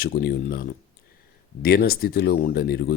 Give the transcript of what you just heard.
ఉన్నాను. దీనస్థితిలో ఉండనిరుగు.